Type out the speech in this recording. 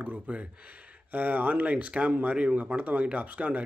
Group, online scam மாதிரி இவங்க பணத்தை வாங்கிட்டு அப்ஸ்காண்ட்.